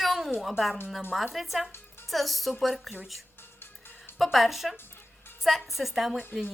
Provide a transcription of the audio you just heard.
Чому обернена матриця — це суперключ? По-перше, це системи лінійної.